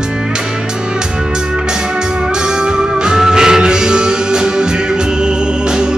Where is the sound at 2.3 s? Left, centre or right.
Right.